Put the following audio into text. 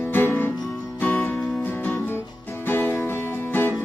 (no speech)